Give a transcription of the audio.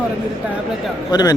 പറയുന്നൊരു ടാബ്ലറ്റാണ്. ഒരു മിനിറ്റ്.